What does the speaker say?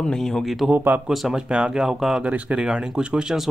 नहीं होगी। तो होप आपको समझ में आ गया होगा। अगर इसके रिगार्डिंग कुछ क्वेश्चंस।